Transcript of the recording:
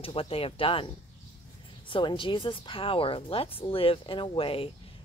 To what they have done. So in Jesus' power, let's live in a way